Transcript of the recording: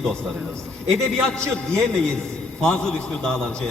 Dostlarımız, edebiyatçı diyemeyiz Fazıl Hüsnü Dağlarca'ya.